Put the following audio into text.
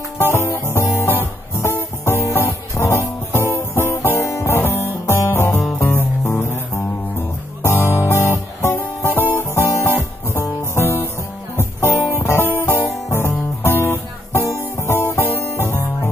(no speech)